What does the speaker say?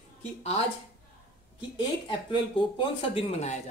कि आज की 1 अप्रैल को कौन सा दिन मनाया जाता है।